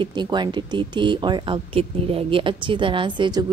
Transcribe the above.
कितनी क्वांटिटी थी और अब कितनी रह गई। अच्छी तरह से जो।